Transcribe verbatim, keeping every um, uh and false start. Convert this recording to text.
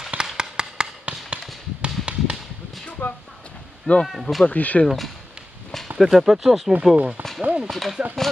On peut tricher ou pas? Non, on peut pas tricher, non. Peut-être t'as pas de chance, mon pauvre. Non, non, mais c'est passé à travers.